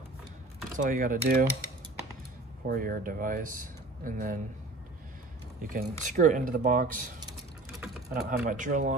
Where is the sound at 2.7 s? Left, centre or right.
Right.